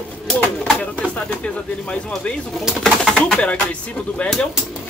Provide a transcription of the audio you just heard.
Uou, quero testar a defesa dele mais uma vez. O combo super agressivo do Belial.